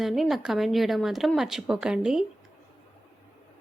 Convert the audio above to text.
నాకు కమెంట్ చేయడం మాత్రం మర్చిపోకండి.